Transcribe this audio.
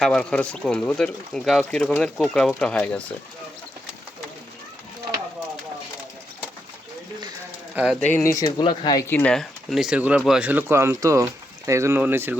খাবার খরচ কমবে। ওদের গাও কীরকম কোকড়া বোকরা হয়ে গেছে। দেখি নিচের গুলা খায় কি না, নিচের গুলার বয়স হলো কম তো, এই জন্য নিচের।